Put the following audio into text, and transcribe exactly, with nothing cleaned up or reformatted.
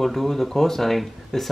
To the cosine. The